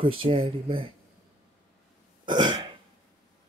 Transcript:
Christianity, man.